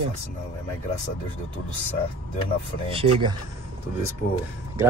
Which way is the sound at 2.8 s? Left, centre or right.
Centre.